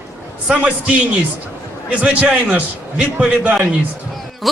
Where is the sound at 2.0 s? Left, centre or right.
Right.